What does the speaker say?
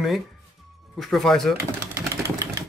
Faut que je peux faire ça.